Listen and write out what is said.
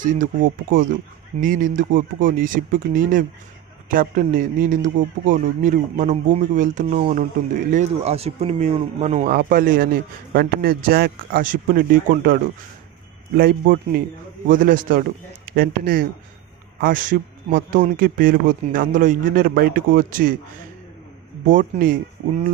ఇందుకు ఒప్పుకోదు. నేను ఇందుకు ఒప్పుకోను, ఈ షిప్కి నేనే కెప్టెన్ని, నేను ఇందుకు ఒప్పుకోను, మీరు మనం భూమికి వెళ్తున్నాం అని ఉంటుంది. లేదు, ఆ షిప్ని మనం ఆపాలి అని వెంటనే జాక్ ఆ షిప్ని ఢీకొంటాడు, లైఫ్ బోట్ని వదిలేస్తాడు. వెంటనే ఆ షిప్ మొత్తానికి పేలిపోతుంది. అందులో ఇంజనీర్ బయటకు వచ్చి బోట్ని.